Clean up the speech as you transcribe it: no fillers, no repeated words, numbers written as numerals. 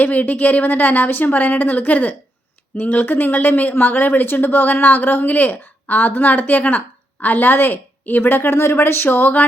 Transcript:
വീട്ടിൽ കയറി വന്നിട്ട് അനാവശ്യം പറയാനായിട്ട് നിൽക്കരുത്. നിങ്ങൾക്ക് നിങ്ങളുടെ മകളെ വിളിച്ചുകൊണ്ട് പോകാനാണ് ആഗ്രഹമെങ്കിൽ അത് നടത്തിയേക്കണം. അല്ലാതെ ഇവിടെ കിടന്ന് ഒരുപാട് ഷോ.